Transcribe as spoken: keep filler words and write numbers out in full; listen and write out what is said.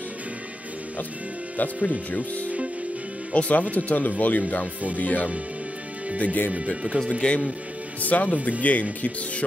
That's, that's pretty juice. Also, I have to turn the volume down for the, um, the game a bit, because the game, the sound of the game keeps showing.